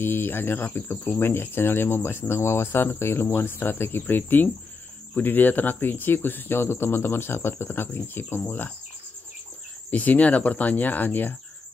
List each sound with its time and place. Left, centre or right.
0.0 s speech: left
9.8 s speech: centre